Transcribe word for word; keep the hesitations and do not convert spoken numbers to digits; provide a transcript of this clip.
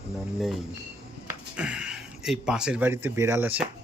না নেই। এই পাশের বাড়িতে বেড়াল আছে।